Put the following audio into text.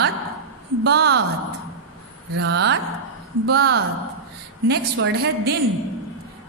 बात, रात बात। नेक्स्ट वर्ड है दिन।